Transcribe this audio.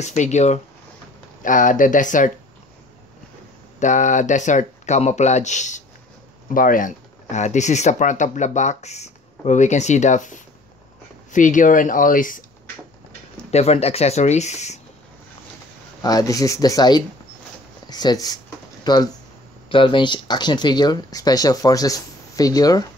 Figure, the desert camouflage variant. This is the front of the box where we can see the figure and all his different accessories. This is the side. Sets 12-inch action figure, Special Forces figure.